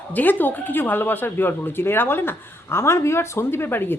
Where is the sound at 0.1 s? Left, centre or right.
Left.